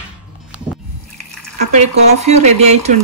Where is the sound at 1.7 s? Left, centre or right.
Centre.